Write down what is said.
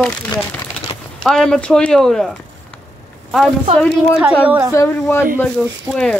I am a Toyota. I'm a 71 times 71 Lego square.